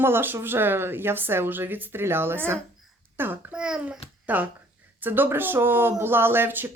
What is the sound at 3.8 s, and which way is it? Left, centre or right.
A child's voice, right.